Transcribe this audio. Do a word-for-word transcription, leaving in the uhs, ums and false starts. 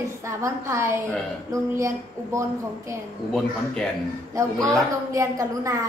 สาพันภัย เออ โรงเรียนอุบลของแก่น อุบลขอนแก่น แล้วก็ อุบลรัตน์ โรงเรียนกรุณา